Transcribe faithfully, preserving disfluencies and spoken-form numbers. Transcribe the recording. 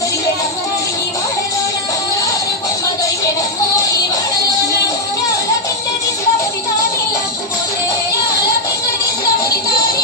దొరికెనమ్మో ఈ వాడలోన, బంగారు బొమ్మ దొరికెనమ్మో ఈ వాడలోన. ముత్యాల బిందె తీసుక ముదితాని లాక్కుపోతే, ముత్యాల బిందె తీసుక ముదితాని.